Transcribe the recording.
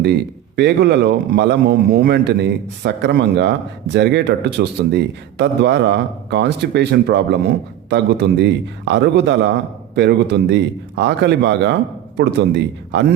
పేగులలో మలము మూమెంట్ని సక్రమంగా జరిగేటట్టు చూస్తుంది. తద్వారా కాన్స్టిపేషన్ ప్రాబ్లము తగ్గుతుంది, అరుగుదల పెరుగుతుంది, ఆకలి బాగా పుడుతుంది. అన్ని.